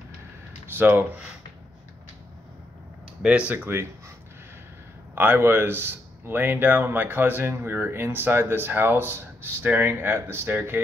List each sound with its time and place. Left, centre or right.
0.7 s speech: right
3.2 s speech: centre
3.5 s speech: right
5.1 s speech: right